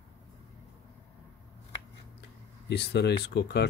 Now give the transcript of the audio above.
इस तरह इसको काट।